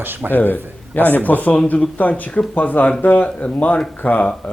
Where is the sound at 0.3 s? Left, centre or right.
Left.